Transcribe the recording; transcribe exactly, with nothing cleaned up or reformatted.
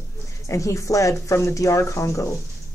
And he fled from the D R Congo.